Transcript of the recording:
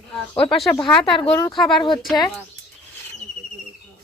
ওই পাশে ভাত আর গরুর খাবার হচ্ছে।